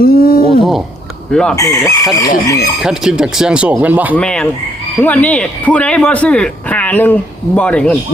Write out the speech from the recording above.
โอ้โธ่ รอบนี้เด้ คันคิดจากเสี่ยงโชคแม่นบ่ แม่น งวดนี้ผู้ใดบ่ซื้อ 51 บ่ได้เงิน